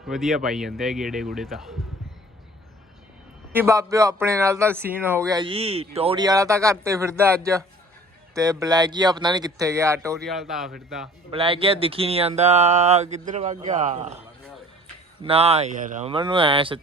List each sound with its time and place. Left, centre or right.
0.1 s speech: centre
3.5 s speech: centre
11.3 s speech: centre